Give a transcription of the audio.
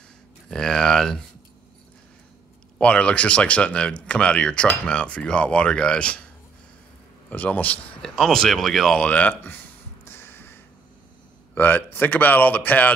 And water looks just like something that would come out of your truck mount for you hot water guys. I was almost able to get all of that. But think about all the pads.